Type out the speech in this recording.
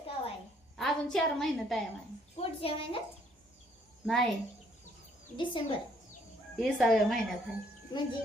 अजून 4 महिने टाइम आहे. पुढच्या महिन्यात? नाही. डिसेंबर. 20व्या महिन्यात आहे. म्हणजे.